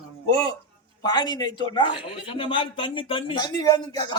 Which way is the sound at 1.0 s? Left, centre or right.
Centre.